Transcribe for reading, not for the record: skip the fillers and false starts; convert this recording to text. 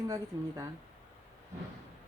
생각이 듭니다.